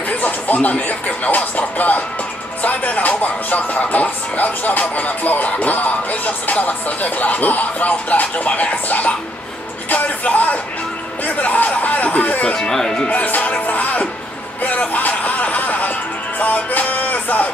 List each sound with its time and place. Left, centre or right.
0.2 s speech: left
12.5 s speech: centre
13.1 s speech: left
16.3 s music: left